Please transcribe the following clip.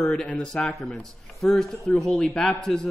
And the sacraments. First, through holy baptism.